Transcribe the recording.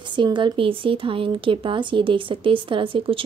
Single piece ही था इनके पास। ये देख सकते हैं इस तरह से कुछ।